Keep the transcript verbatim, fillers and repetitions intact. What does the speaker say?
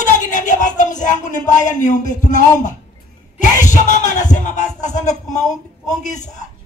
Akiniambia, "Pastor, mzee yangu ni mbaya, niombe." Tunaomba. Kesho mama anasema, "Pastor, asante kwa maombi, ongeza."